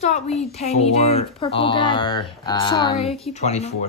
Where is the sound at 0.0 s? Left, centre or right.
Centre.